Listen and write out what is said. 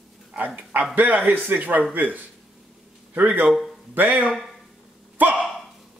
I bet I hit 6 right with this. Here we go. Bam. Fuck.